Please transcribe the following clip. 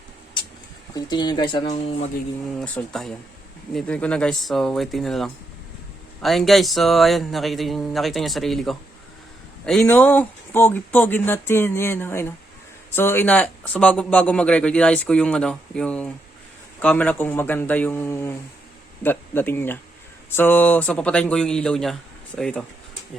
Makikita niyo guys anong magiging resulta yan. Dito ko na guys, so waiting na lang. Ayun guys, so ayun, nakita niyo sarili ko. Ayun no, pogi pogi natin, ayan oh, ayun oh. So bago mag-record, inayos ko yung ano, yung camera kung maganda yung dating niya. So papatayin ko yung ilaw niya. So ito.